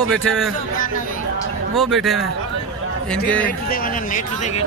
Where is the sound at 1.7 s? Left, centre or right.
Centre.